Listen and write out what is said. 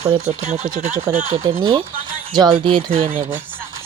করে প্রথমে কুচি কুচি করে কেটে নিয়ে জল দিয়ে ধুয়ে নেব।